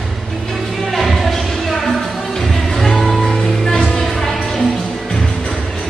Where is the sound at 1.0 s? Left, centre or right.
Centre.